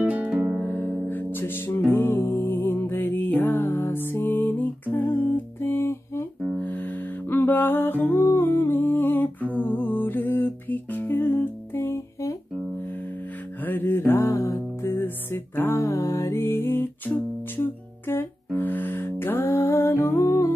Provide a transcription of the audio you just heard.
चश्मे दरिया से निकलते हैं, बाहों में फूल भी खिलते हैं। हर रात सितारे छुप छुप कर गानों।